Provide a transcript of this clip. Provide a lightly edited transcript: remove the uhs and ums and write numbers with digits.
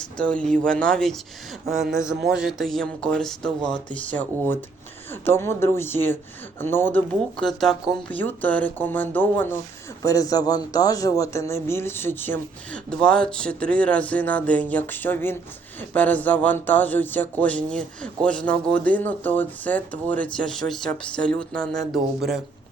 Столі. Ви навіть не зможете їм користуватися. От. Тому, друзі, ноутбук та комп'ютер рекомендовано перезавантажувати не більше, ніж 2 чи 3 рази на день. Якщо він перезавантажується кожну годину, то це твориться щось абсолютно недобре.